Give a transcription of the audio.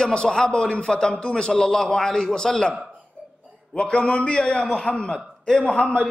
Maswahaba walimfata Mtume sallallahu alaihi wasallam wakamwambia, ya Muhammad, e Muhammad.